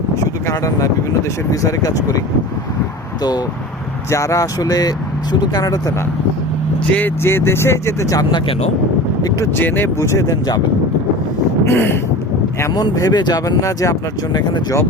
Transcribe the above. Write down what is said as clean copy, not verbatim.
শুধু কানাডার না, বিভিন্ন দেশের ভিসারই কাজ করি। তো যারা আসলে শুধু কানাডাতে না, যে যে দেশে যেতে চান না কেন, একটু জেনে বুঝে দেন যাবেন। এমন ভেবে যাবেন না যে আপনার জন্য এখানে জব।